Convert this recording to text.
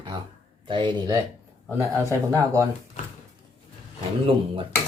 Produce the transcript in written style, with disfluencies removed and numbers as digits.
เอาใส่นี่เลย เอาใส่ผักหน้าก่อน ให้มันนุ่มก่อน